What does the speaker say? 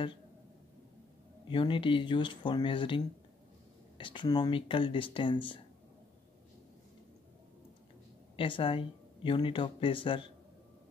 Unit is used for measuring astronomical distance. SI unit of pressure.